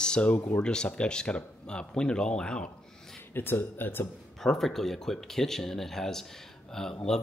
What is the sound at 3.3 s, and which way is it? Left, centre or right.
Speech, left.